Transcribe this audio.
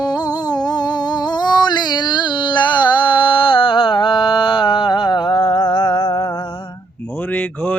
মোরে।